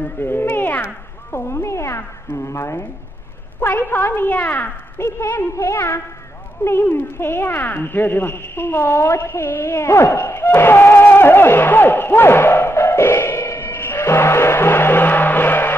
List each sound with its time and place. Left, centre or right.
0.0 s speech: left
1.3 s a woman's voice: left
4.9 s a woman's voice: left
9.5 s a sound: left